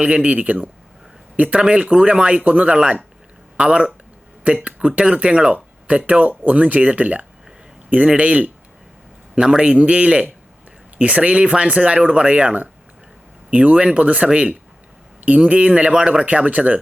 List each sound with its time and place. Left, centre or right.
0.0 s speech: right
9.3 s speech: centre